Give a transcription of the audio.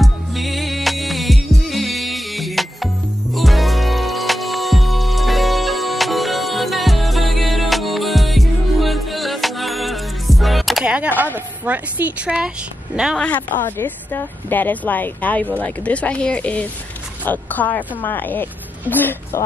Me. Ooh, I'll never get over you until I find. Okay, I got all the front seat trash. Now I have all this stuff that is like valuable. Like this right here is a card from my ex. So